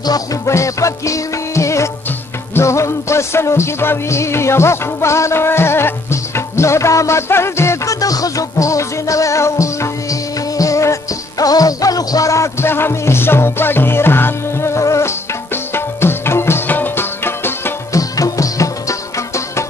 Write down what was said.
دوه خوبه پکې وي، نو هم په سلو کې به وي یوه خوبانه. نو دا متل دی که د ښځو پوزې نه وي او غول خوراک به همیشه و په ډېران.